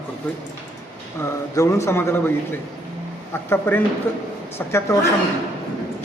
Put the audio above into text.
करतोय. जवळून समाजाला बघितलं आहे. आत्तापर्यंत 77 वर्षामध्ये.